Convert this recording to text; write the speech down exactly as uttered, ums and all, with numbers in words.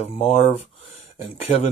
Marv and Kevin.